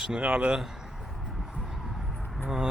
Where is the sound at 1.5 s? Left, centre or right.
Centre.